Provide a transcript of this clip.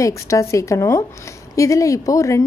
Extra சேர்க்கணும். இதில் இப்போது 2